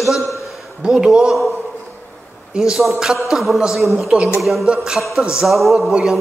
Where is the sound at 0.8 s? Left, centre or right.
Centre.